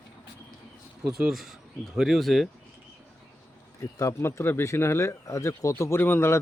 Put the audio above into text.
প্রচুর ধরিয়েছে। এই তাপমাত্রা বেশি না হলে আজ কত পরিমাণ দাঁড়াতে।